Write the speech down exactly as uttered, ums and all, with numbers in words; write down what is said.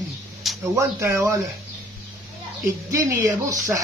هو انت يا ولا الدنيا بص.